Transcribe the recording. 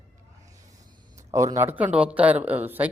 ಅವ್ರು ನಡ್ಕೊಂಡು ಹೋಗ್ತಾ.